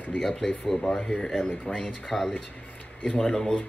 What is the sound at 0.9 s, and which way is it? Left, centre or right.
Speech, centre.